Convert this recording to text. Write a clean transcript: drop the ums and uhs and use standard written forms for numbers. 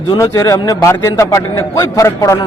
જૂનો ચહેરો, અમને ભારતીય જનતા પાર્ટીને કોઈ ફરક પડવાનો.